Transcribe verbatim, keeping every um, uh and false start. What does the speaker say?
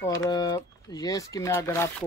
और ये इसकी मैं अगर आपको।